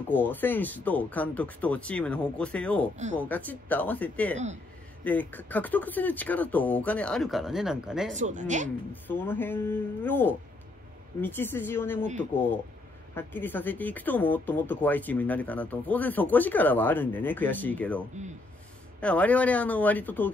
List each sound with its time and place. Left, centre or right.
0.1 s speech: centre
8.1 s speech: right
9.0 s speech: centre